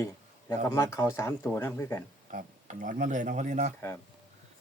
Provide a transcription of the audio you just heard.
แล้วก็มาเข้าสามตัวนำคือกัน ครับก็ร้อนมาเลยเนาะพอลี่เนาะ ครับ